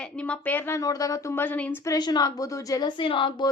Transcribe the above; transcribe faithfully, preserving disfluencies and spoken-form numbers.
ನಿಮ್ಮ ಪೇರ್ನ ನೋಡಿದಾಗ ತುಂಬಾ ಜನ ಇನ್ಸ್ಪಿರೇಷನ್ ಆಗ್ಬೋದು, ಜೆಲಸಿನೂ ಆಗ್ಬೋದು.